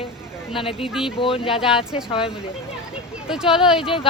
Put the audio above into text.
মানে দিদি বোন যা যা আছে সবাই মিলে। তো চলো এই যে।